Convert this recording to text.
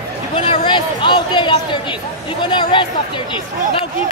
You're gonna rest all day after this. You're gonna rest after this. Now give.